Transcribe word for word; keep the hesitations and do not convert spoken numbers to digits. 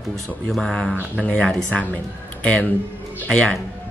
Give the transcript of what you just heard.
Puso yung mga nangyayari sa amin. And ayan,